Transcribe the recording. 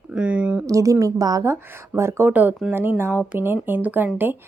ఇది మీకు బాగా వర్కౌట్ అవుతుందని నా ఒపీనియన్. ఎందుకంటే.